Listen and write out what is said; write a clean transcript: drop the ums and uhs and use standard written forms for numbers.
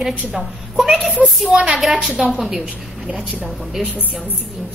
Gratidão. Como é que funciona a gratidão com Deus? A gratidão com Deus funciona o seguinte.